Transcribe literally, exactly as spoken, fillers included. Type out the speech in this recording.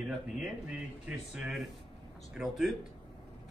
Retninger. Vi krysser skrått ut.